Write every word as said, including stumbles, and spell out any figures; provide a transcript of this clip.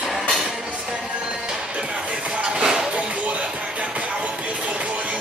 The mountains high, walk on water. I got power, feel so royal.